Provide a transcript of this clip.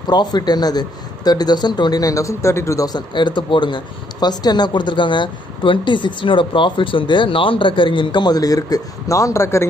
Profit என்னது? 30,000, 29,000, 32,000 எடுத்து போடுங்க. ஃபஸ்ட்டு என்ன கொடுத்துருக்காங்க? 2016ஓட ப்ராஃபிட்ஸ் வந்து நான் ரெக்கரிங் இன்கம் அதில் இருக்குது. நான் ரெக்கரிங்.